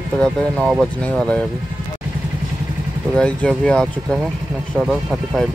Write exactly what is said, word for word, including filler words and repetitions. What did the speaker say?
तो कहते हैं नौ बजने ही वाला है अभी। तो गाइस जो अभी आ चुका है next order thirty five.